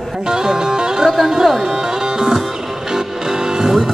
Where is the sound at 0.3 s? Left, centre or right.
Centre.